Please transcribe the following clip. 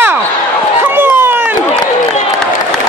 Come on!